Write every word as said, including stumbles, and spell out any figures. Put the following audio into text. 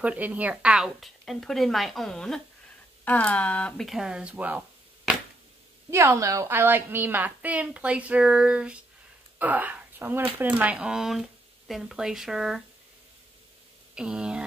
Put in here out and put in my own, uh, because, well, y'all know I like me my thin placers. Ugh. So I'm going to put in my own thin placer and